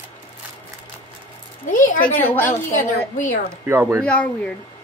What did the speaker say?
We are gonna think you guys are weird. We are weird. We are weird.